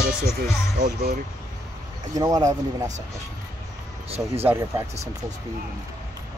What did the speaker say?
Of his eligibility? You know what? I haven't even asked that question. So he's out here practicing full speed, and